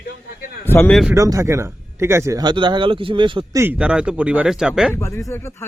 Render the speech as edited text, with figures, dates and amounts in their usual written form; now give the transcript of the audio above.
সব মেয়ের ফ্রিডম থাকে না, ঠিক আছে? হয়তো দেখা গেল কিছু মেয়ে সত্যিই তারা হয়তো পরিবারের চাপে। একটা।